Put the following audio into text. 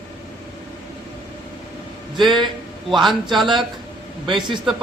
जे वाहन चालक बेशिस्त.